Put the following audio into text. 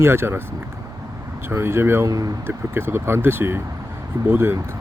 하지 않았습니까? 저는 이재명 대표께서도 반드시 이 모든